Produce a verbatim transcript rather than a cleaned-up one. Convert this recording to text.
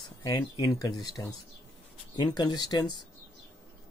And inconsistence. Inconsistence.